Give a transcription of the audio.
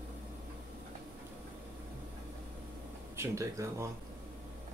Shouldn't take that long.